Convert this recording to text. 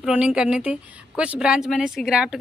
Pruning करनी थी। कुछ ब्रांच मैंने इसकी ग्राफ्ट।